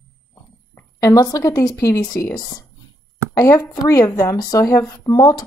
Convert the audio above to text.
And let's look at these PVCs. I have three of them, so I have multiple.